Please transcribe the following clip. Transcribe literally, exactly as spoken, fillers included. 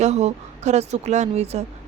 हो, खरंच चुकलं अन्वीचं.